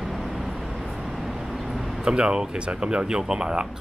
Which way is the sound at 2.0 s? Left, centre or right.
Right.